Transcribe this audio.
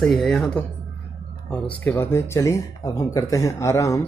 सही है यहाँ तो। और उसके बाद में चलिए अब हम करते हैं आराम।